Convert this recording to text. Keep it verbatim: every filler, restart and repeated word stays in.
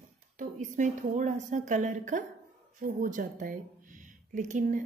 तो इसमें थोड़ा सा कलर का वो हो जाता है, लेकिन।